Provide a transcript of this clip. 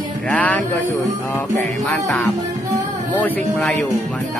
Dan Gosun. Oke, mantap. Musik Melayu, mantap.